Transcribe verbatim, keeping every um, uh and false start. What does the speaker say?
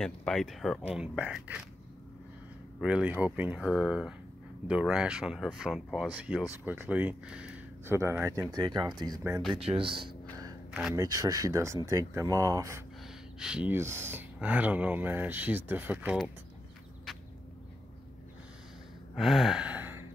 Can't bite her own back. Really hoping her the rash on her front paws heals quickly so that I can take off these bandages. I make sure she doesn't take them off. She's, I don't know, man, she's difficult.